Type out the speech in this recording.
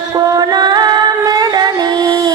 कोणा मेडनी.